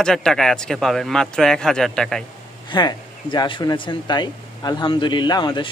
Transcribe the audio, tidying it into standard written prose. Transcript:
1000 টাকায় আজকে পাবেন, মাত্র 1000 টাকায়। হ্যাঁ, যা শুনেছেন তাই। আলহামদুলিল্লাহ আমাদের।